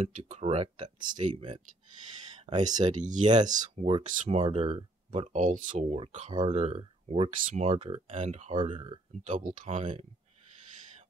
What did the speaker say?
To correct that statement. I said, yes, work smarter, but also work harder. Work smarter and harder, double time.